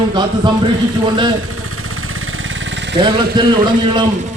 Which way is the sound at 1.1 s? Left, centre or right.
Centre.